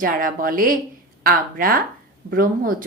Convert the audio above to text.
যারা বলে আমরা ব্রহ্ম।